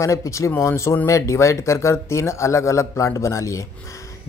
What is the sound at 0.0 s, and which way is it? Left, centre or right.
Speech, left.